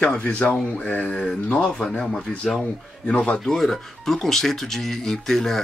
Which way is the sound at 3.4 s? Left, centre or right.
Centre.